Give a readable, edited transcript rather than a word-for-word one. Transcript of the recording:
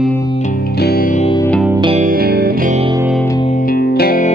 (no speech)